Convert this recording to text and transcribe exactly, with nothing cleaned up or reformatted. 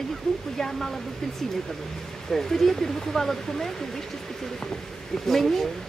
Їх думку, я мала би в пенсійний вернутися. Тоді я підготувала документи у вищу спеціалізовану. Мені.